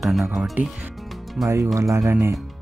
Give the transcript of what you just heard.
కాబట్టి మరియు అలాగనే.